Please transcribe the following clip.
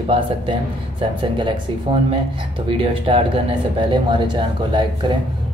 छिपा सकते हैं Samsung Galaxy phone में। तो वीडियो स्टार्ट करने से पहले हमारे चैनल को लाइक करें।